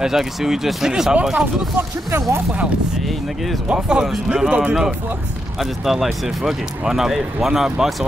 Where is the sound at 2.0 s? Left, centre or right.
Right.